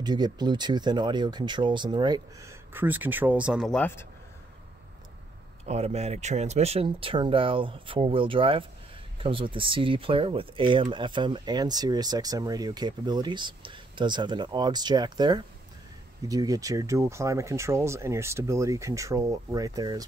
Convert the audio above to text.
You do get Bluetooth and audio controls on the right, cruise controls on the left, automatic transmission, turn dial, four-wheel drive. Comes with the CD player with AM, FM, and Sirius XM radio capabilities. Does have an aux jack there. You do get your dual climate controls and your stability control right there as